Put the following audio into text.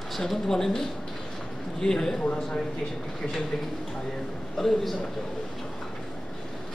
Seventh वाले में ये है। थोड़ा सा इक्वेशन पे भी आ जाए। अरे अभी समझ जाओगे।